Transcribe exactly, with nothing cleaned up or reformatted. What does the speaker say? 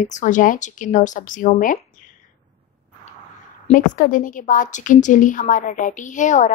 Mix हो जाएं chicken और सब्जियों में। मिक्स कर देने के बाद चिकन चिली हमारा रेडी है। और।